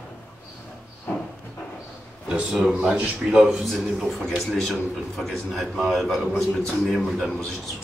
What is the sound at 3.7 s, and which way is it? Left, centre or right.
A man's voice, centre.